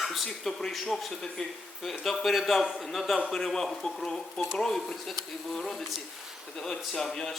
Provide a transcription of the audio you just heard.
Всі, хто прийшов, все-таки надав перевагу покрові Пресвятої Богородиці отцям. Я